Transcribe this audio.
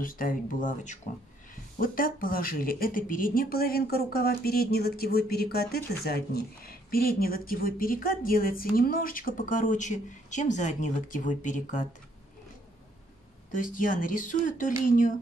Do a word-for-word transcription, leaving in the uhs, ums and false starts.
Ставить булавочку. Вот так положили. Это передняя половинка рукава, передний локтевой перекат, это задний. Передний локтевой перекат делается немножечко покороче, чем задний локтевой перекат. То есть я нарисую эту линию.